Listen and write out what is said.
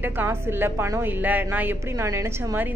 காசு இல்லை, பணம் இல்லை, நான் எப்படி நான் நினைச்ச மாதிரி.